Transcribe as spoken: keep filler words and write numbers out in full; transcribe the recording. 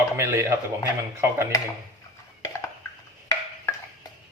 ก็ไม่เละครับ แต่ผมให้มันเข้ากันนิดนึง